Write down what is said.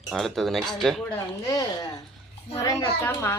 அடுத்தது நெக்ஸ்ட்டு கூட வந்து முருங்கைக்காய்.